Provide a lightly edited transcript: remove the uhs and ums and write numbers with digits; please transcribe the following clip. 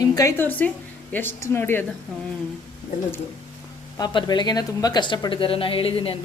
ನಿಮ್ಮ ಕೈ ತೋರಿಸಿ ಎಷ್ಟು ನೋಡಿ ಅದು. ಎಲ್ಲದ್ದು. ಪಾಪ ಬೆಳಗ್ಗೆನ ತುಂಬ ಕಷ್ಟಪಟ್ಟಿದ್ದಾರೆ, ನಾ ಹೇಳಿದ್ದೀನಿ.